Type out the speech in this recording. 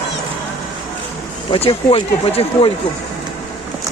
Потихоньку, потихоньку.